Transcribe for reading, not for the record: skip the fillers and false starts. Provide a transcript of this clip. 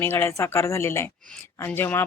गळ्याचा आकार झालेला आहे. आणि जेव्हा